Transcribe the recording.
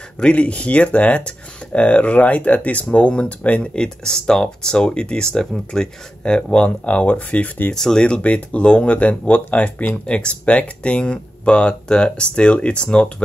Really hear that right at this moment when it stopped. So it is definitely 1 hour 50. It's a little bit longer than what I've been expecting, but still it's not